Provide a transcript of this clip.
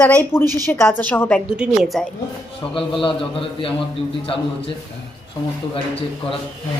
জানায়, পুলিশ এসে গাঁজা সহ ব্যাগ দুটি নিয়ে যায়। সকালবেলা যথারীতি আমার ডিউটি চালু হচ্ছে, সমস্ত গাড়ি চেক করা।